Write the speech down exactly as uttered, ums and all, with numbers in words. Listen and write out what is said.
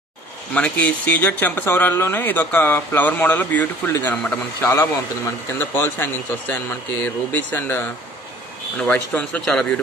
మనకి సీజెడ్ చెంపసౌరాల్లోనే ఇది ఒక flower model beautiful design అనమాట. మనకి చాలా బాగుంటుంది. మనకి కింద పర్ల్స్ హ్యాంగింగ్స్ వస్తాయి అండ్ మనకి రూబీస్ అండ్ మన వైట్ స్టోన్స్లో చాలా బ్యూటిఫుల్.